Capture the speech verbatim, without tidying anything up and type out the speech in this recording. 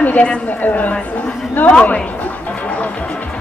Pedersen Lorentzen, Norway.